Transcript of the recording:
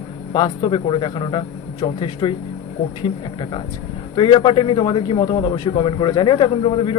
বাস্তবে করে দেখানোটা যথেষ্টই কঠিন একটা কাজ। তো এই ব্যাপারটা নিয়ে তোমাদের কি মতামত অবশ্যই কমেন্ট করে জানিও। তো এখন তোমাদের ভিডিও।